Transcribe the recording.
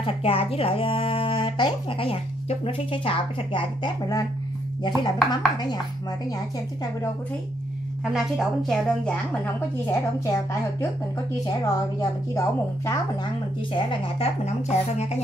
Thịt gà với lại tép nha cả nhà. Chút nữa Thúy sẽ xào cái thịt gà với tép này lên. Và Thúy làm nước mắm nha cả nhà. Mời cả nhà xem tiếp theo video của Thúy. Hôm nay Thúy đổ bánh xèo đơn giản, mình không có chia sẻ đổ bánh xèo, tại hồi trước mình có chia sẻ rồi. Bây giờ mình chỉ đổ mùng 6 mình ăn, mình chia sẻ là ngày Tết mình ăn bánh xèo thôi nha cả nhà.